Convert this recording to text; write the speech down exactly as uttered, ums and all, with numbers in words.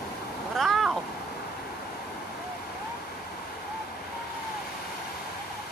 Wow.